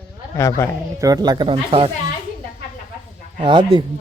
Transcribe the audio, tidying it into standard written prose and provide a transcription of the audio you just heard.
હા ભાઈ, રોટલા કરવાનું શાક. હાર્દિક.